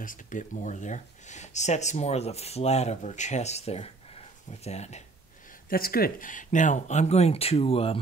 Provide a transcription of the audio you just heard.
Just a bit more there. Sets more of the flat of her chest there with that. That's good. Now I'm going to